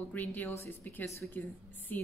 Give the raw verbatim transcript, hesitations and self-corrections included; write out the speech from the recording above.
Green Deals is because we can see.